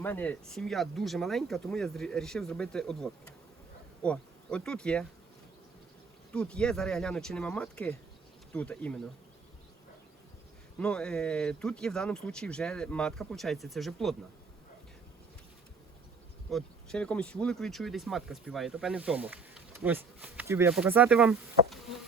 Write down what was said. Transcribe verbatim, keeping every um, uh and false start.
У мене сім'я дуже маленька, тому я вирішив зробити одводки. О, отут є. Тут є, зараз я гляну, чи нема матки. Тут іменно. Ну, е, тут є в даному случаї вже матка, виходить, це вже плодна. От, ще в якомусь вулику чую, десь матка співає, то певне в тому. Ось, хотів би я показати вам.